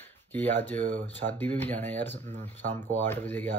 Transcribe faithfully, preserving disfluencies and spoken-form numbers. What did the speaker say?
कि आज शादी में भी जाना है यार शाम को आठ बजे के।